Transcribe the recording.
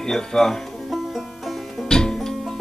If.